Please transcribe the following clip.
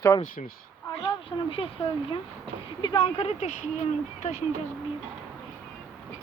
Tutar mısınız? Arda abi, sana bir şey söyleyeceğim. Biz Ankara taşınacağız bir.